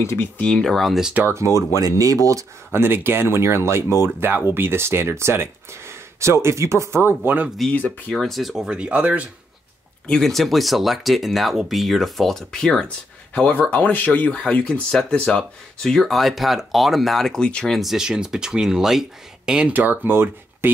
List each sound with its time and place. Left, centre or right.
0.0 s speech: left
0.4 s speech: centre
1.2 s speech: right
2.7 s speech: right
8.1 s speech: centre
8.6 s speech: centre
10.0 s speech: centre
13.5 s speech: left; by 17.7 s centre
17.7 s speech: centre
19.8 s speech: right